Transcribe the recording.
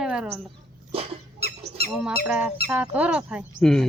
ઓમ આપણે સા ધોરો થાય.